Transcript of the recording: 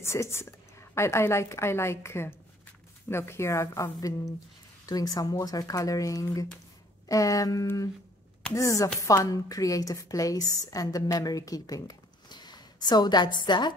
I like, look here, I've been doing some watercoloring. This is a fun, creative place and the memory keeping. So that's that.